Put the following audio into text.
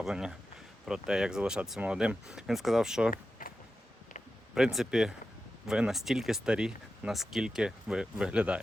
Про те, як залишатися молодим. Він сказав, що в принципі ви настільки старі, наскільки ви виглядаєте.